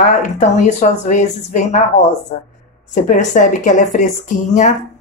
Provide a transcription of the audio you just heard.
Então isso às vezes vem na rosa. Você percebe que ela é fresquinha.